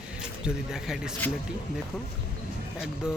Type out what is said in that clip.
যদি দেখায় ডিসপ্লেটি দেখুন, একদম।